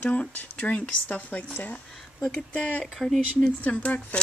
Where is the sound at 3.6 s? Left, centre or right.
Left.